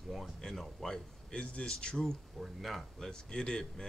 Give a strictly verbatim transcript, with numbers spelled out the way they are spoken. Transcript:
Want in a wife. Is this true or not? Let's get it, man.